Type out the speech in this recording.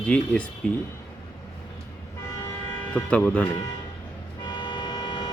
GSP তত্ত্বাবধানে।